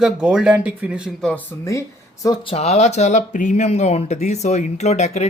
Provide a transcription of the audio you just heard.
Gold antique ఫినిషింగ్తో వస్తుంది. So చాలా చాలా ప్రీమియంగా ఉంటుంది. సో ఇంట్లో డెకరేట్.